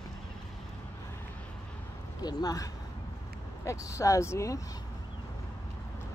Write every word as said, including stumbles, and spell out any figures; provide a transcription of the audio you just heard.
Getting my exercise in.